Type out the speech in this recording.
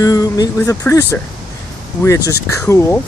Meet with a producer, which is cool.